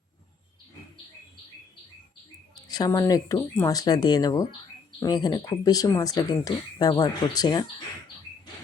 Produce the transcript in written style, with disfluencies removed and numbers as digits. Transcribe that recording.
সামান্য একটু মশলা দিয়ে নেব। আমি এখানে খুব বেশি মশলা কিন্তু ব্যবহার করছি না।